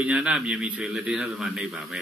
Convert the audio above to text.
ဝိညာဏမြင်ပြီဆိုရင်လည်း ဒိဋ္ဌသမနိဗ္ဗာန်ပဲ။